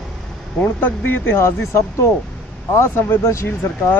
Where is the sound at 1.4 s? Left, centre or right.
Left.